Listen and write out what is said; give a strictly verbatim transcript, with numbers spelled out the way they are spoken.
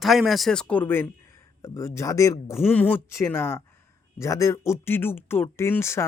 মাথায় ম্যাসেজ করবেন। যাদের ঘুম হচ্ছে না, যাদের অতিরিক্ত টেনশান।